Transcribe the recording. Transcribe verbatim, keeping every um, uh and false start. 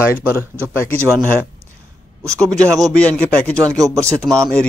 Side पर जो package one है उसको भी जो है वो भी यानी कि पैकेज वन के ऊपर से तमाम एरिया।